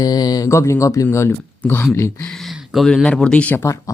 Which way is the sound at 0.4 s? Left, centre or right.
Left.